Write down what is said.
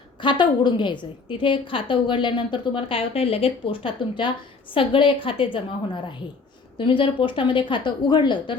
खातं उघडून घ्यायचं आहे. तिथे खातं उघडल्यानंतर तुम्हाला काय होतं आहे, लगेच पोस्टात तुमच्या सगळे खाते जमा होणार आहे. तुम्ही जर पोस्टामध्ये खातं उघडलं तर.